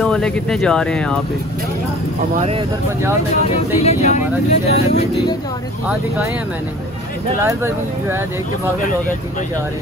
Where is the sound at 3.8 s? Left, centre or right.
Centre.